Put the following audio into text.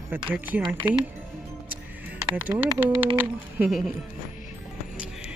But they're cute, aren't they? Adorable.